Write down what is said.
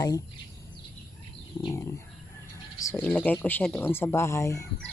Ayan. So, ilagay ko siya doon sa bahay.